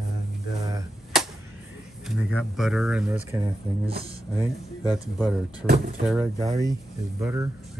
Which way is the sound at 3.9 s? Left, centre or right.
Centre.